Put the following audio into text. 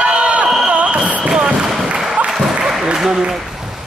Jedna 0.